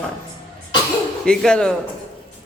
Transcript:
কি করো?